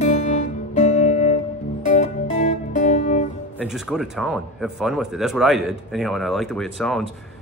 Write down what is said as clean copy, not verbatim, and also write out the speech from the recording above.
And just go to town, have fun with it. That's what I did, anyhow, and I like the way it sounds.